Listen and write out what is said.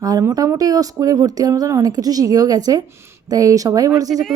আর মোটামুটি ও স্কুলে ভর্তি হওয়ার মতন অনেক কিছু শিখেও গেছে। তাই সবাই বলছে যে।